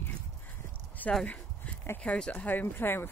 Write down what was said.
So Echo's at home playing with